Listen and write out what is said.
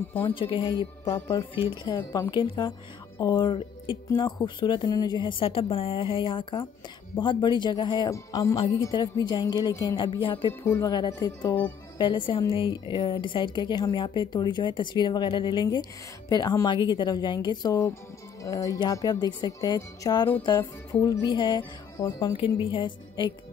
पहुंच चुके हैं। ये प्रॉपर फील्ड है पम्पकिन का और इतना खूबसूरत उन्होंने जो है सेटअप बनाया है यहाँ का। बहुत बड़ी जगह है। अब हम आगे की तरफ भी जाएंगे, लेकिन अभी यहाँ पे फूल वगैरह थे तो पहले से हमने डिसाइड किया कि हम यहाँ पे थोड़ी जो है तस्वीरें वगैरह ले लेंगे, फिर हम आगे की तरफ जाएंगे। सो यहाँ पे आप देख सकते हैं चारों तरफ फूल भी है और पम्पकिन भी है। एक।